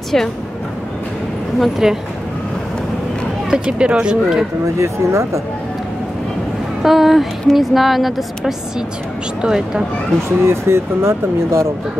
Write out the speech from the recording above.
Смотри. Вот эти пироженки. Это, надеюсь, не надо? Не знаю, надо спросить, что это. Потому что если это надо, мне даром тогда.